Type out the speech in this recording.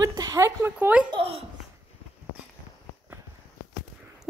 What the heck, McCoy? Oh.